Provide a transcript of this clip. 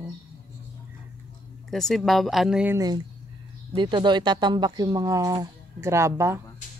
Kasi ano yun eh. Dito daw itatambak yung mga graba.